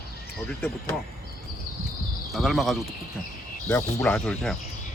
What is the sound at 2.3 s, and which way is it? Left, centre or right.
Speech, centre.